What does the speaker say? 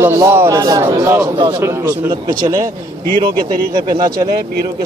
सुन्नत पे चलें, पीरों के तरीके पे ना चलें, पीरों के।